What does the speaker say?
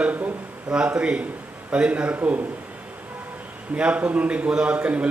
రాత్రి 10:30కు మియాపూర్ నుండి గోదావరిఖని.